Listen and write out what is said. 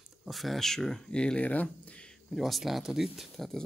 A felső élére, hogy azt látod itt, tehát ez.